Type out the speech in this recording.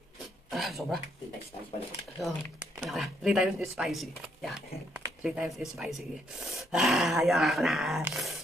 Ah, sobra. Three times spicy pala. Oh, okay. Three times is spicy. Yeah. Three times is spicy. Ah, ayoko na.